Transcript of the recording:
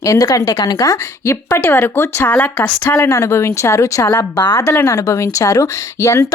ఎందుకంటే కనుక ఇప్పటి వరకు చాలా కష్టాలను అనుభవించారు, చాలా బాధలను అనుభవించారు, ఎంతో.